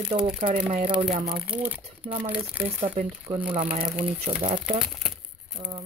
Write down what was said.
Două care mai erau le-am avut. L-am ales pe ăsta pentru că nu l-am mai avut niciodată.